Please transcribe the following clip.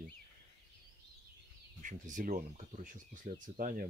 В общем-то, зеленым, который сейчас после отцветания.